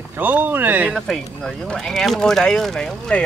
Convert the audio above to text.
Chú này là phải nói chung anh em ngồi đây này ông này.